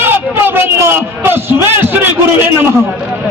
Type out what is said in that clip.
परब्रह्म तस्मै श्री गुरुवे नमः.